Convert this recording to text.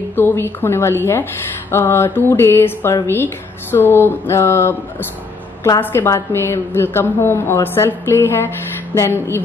2 week होने वाली है, 2 days per week. So class के बाद में will come home और सेल्फ प्ले है, then.